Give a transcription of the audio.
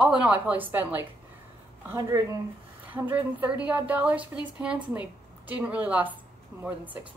All in all, I probably spent like 130 odd dollars for these pants, and they didn't really last more than 6